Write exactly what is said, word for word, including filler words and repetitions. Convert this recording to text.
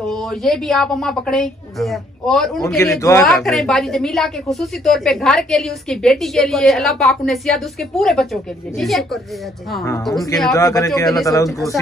तो ये भी आप अम्मा पकड़े और उनके, उनके लिए दुआ करें बाजी जमीला के, खुसूसी तौर पे घर के लिए, उसकी बेटी के लिए, अल्लाह पाक उन्हें सेहत, उसके पूरे बच्चों के लिए, ठीक है। हाँ, हाँ, तो उनके लिए दुआ करें कि अल्लाह ताला उनको।